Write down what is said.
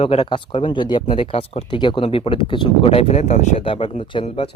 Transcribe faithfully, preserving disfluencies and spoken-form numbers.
করে কাজ করবেন। যদি আপনাদের কাজ করতে গিয়ে কোনো বিপরীত কিছু ঘটাই ফেলেন, তাহলে সেটা আবার কিন্তু চ্যানেল বা।